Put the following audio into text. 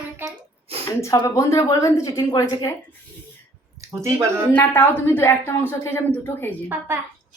সবাই বন্ধুরা বলবেন তো চিটিং করেছে কে? হতেই পারে না। না, তাও তুমি তো একটা মাংস খেয়েছো, আমি দুটো খেয়েছি। পাপা।